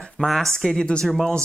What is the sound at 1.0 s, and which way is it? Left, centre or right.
Speech, centre.